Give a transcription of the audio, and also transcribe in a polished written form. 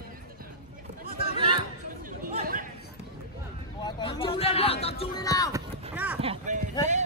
Tập trung lên nào, tập trung lên nào.